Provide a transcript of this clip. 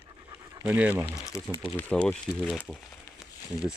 No nie ma, to są pozostałości chyba po tym.